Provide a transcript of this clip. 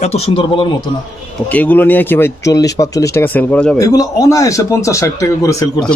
এত সুন্দর বলার মতো না। ওকে, এগুলো নিয়ে কি ভাই 40-45 টাকা সেল করা যাবে? এগুলো অনায়াসে 50-60 টাকা করে সেল করতে।